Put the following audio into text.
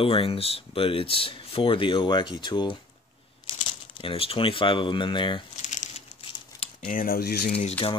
O-rings, but it's for the Owaki tool, and there's 25 of them in there. And I was using these Gamma